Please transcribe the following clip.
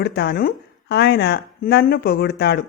పొగుడుతాను, ఆయన నన్ను పొగుడుతాడు.